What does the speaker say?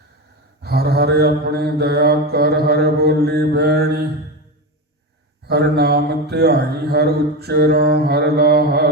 ہر ہر اپنی دیا کر، ہر بولی بینی۔ ہر نام دھیائی ہر اچراں، ہر لاہا۔